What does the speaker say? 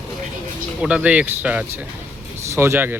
ওটাতে এক্সট্রা আছে সোজা গেলে।